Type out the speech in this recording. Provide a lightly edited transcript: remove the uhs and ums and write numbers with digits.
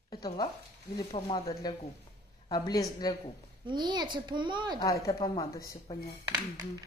Это лак или помада для губ? А, блеск для губ. Нет, это помада. А, это помада, все понятно. Угу.